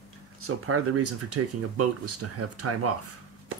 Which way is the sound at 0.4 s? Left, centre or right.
Right.